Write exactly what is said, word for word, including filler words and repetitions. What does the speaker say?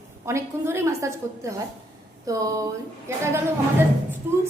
অনেকক্ষণ ধরেই মাসাজ করতে হয়। তো এটা গেল আমাদের স্টুল।